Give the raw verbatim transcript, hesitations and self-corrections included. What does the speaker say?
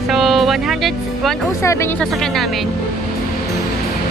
So, one hundred, one oh seven yung sasakyan namin.